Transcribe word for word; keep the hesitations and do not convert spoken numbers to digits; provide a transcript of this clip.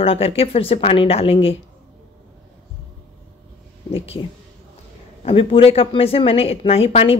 थोड़ा करके फिर से पानी डालेंगे। देखिए अभी पूरे कप में से मैंने इतना ही पानी।